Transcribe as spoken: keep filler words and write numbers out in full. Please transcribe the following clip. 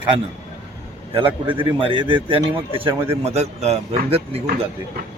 खाणं याला कुठेतरी मर्यादा येते आणि मग त्याच्यामध्ये मदत रंगत निघून जाते.